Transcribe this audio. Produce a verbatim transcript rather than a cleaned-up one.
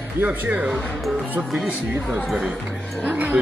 И вообще все Тбилиси видно с горы.